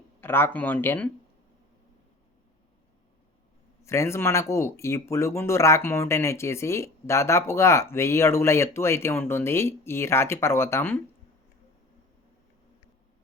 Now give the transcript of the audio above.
Rock mountain. Friends, మనకు ఈ Puligundu rock mountain వచ్చేసి దాదాపుగా 1000 అడుగుల ఎత్తు అయితే ఉంటుంది ఈ రాతి పర్వతం.